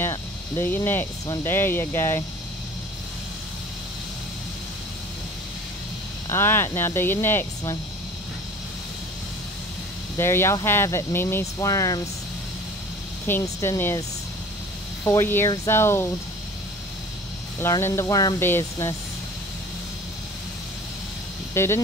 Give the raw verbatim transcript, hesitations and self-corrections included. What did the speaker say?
Yeah, do your next one. There you go. All right, now do your next one. There y'all have it, Mimi's Worms. Kingston is four years old, learning the worm business. Do the